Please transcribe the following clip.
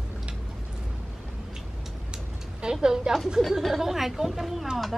Ăn xương trong. Cuốn hai cuốn cái muốn no rồi.